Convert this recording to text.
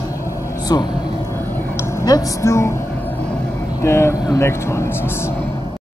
So let's do the electrolysis.